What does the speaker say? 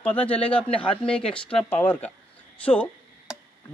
पता चलेगा अपने हाथ में एक एक्स्ट्रा पावर का। सो।